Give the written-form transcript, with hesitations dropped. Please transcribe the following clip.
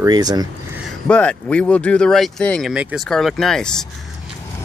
Reason. But we will do the right thing and make this car look nice.